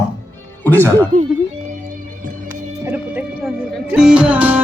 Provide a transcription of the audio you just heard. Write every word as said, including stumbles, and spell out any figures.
সুধিছা তাক? এইটো পুতেক।